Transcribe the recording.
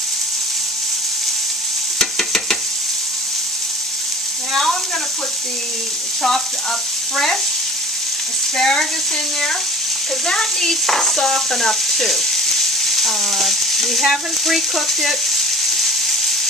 Now I'm going to put the chopped up fresh asparagus in there, because that needs to soften up too. We haven't pre-cooked it.